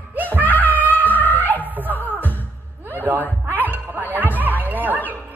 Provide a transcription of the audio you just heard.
พี่ชาย เรียบร้อย ไป เขาไปแล้วไปแล้ว